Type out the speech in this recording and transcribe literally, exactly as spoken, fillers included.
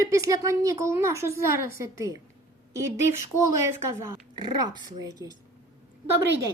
Після канікул нащо зараз іти? Іди в школу, я сказав. Рабство якесь. Добрий день.